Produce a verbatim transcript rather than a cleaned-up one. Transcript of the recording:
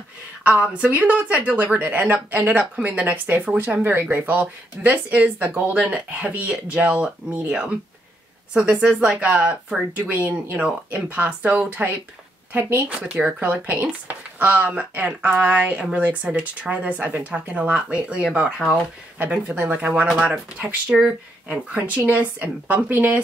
Um, so even though it said delivered, it end up, ended up coming the next day, for which I'm very grateful. This is the Golden Heavy Gel Medium. So this is like a, for doing, you know, impasto type techniques with your acrylic paints. Um, and I am really excited to try this. I've been talking a lot lately about how I've been feeling like I want a lot of texture and crunchiness and bumpiness.